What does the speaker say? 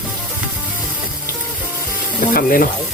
จะคำเลยเนาะ